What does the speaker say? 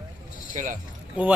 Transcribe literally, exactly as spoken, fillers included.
केला।